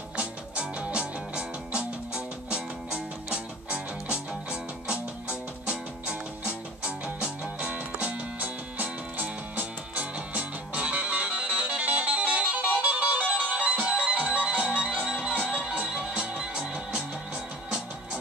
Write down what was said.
(no speech)